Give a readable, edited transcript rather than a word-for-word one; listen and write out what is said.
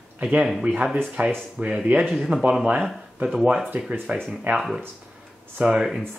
Again, we have this case where the edge is in the bottom layer, but the white sticker is facing outwards. So instead